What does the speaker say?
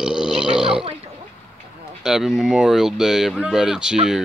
Happy Memorial Day, everybody. Cheers.